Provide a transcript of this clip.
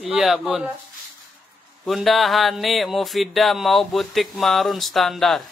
Iya, Bun. Bunda Hani Mufida mau butik marun standar.